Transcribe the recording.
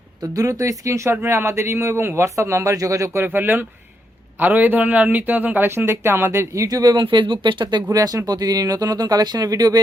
তো দ্রুত স্ক্রিনশট মেরে আমাদের ইমো এবং হোয়াটসঅ্যাপ নাম্বারে যোগাযোগ করে ফেললেন। আরও এই ধরনের আর নিত্য নতুন কালেকশন দেখতে আমাদের ইউটিউব এবং ফেসবুক পেজটাতে ঘুরে আসেন। প্রতিদিনই নতুন নতুন কালেকশনের ভিডিও পেয়ে।